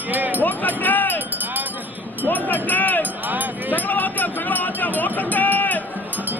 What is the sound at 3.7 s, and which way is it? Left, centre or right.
Music, left.